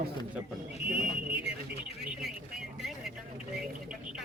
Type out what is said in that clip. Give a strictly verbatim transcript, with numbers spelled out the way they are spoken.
చెప్పండి.